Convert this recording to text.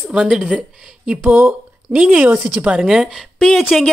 வந்துடுது. இப்போது நீங்கள் யோசிச்சு பாருங்கள், பிஹெச் எங்கே?